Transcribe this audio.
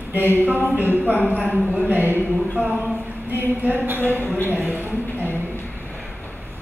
Để con được hoàn thành của lễ của con liên kết với của lễ thánh thể.